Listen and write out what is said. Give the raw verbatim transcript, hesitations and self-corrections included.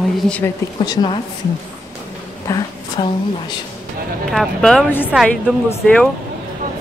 A gente vai ter que continuar assim, tá? Falando baixo. Acabamos de sair do museu.